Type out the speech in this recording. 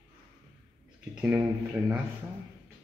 Es que tiene un frenazo.